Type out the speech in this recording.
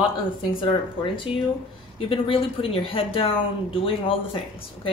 On the things that are important to you. You've been really putting your head down, doing all the things, okay?